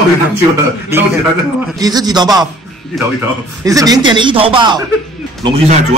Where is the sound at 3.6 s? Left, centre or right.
Centre.